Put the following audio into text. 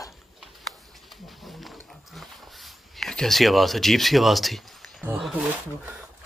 ये कैसी आवाज़, अजीब सी आवाज़ थी।